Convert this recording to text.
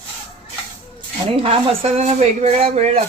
आणि हा मसाला ना वेगवेगळा वेळ लागतो.